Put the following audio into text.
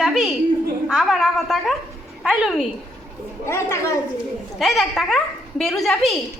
যাবি? আবার আবার টাকা আইলুমি, এই দেখ টাকা, বেরু যাবি?